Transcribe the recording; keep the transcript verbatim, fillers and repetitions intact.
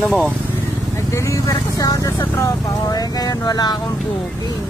Ano mo? Nag-deliver kasi ako doon sa tropa ko. Eh ngayon wala akong booking.